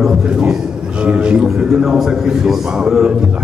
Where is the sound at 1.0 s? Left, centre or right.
Centre.